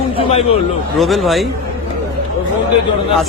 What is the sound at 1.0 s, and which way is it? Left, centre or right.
Speech, centre.